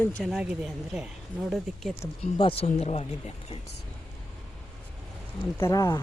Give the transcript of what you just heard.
ಚೆನ್ನಾಗಿದೆ ಅಂದರೆ ನೋಡೋದಕ್ಕೆ ತುಂಬ ಸುಂದರವಾಗಿದೆ ಫ್ರೆಂಡ್ಸ್. ಒಂಥರ.